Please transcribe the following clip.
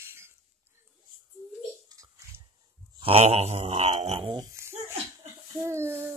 Oh.